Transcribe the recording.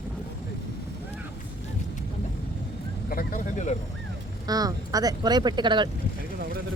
കടക്കാർ ശല്യമല്ലായിരുന്നോ? ആ അതെ, കുറേ പെട്ടിക്കടകൾ. എനിക്ക് അവിടെ.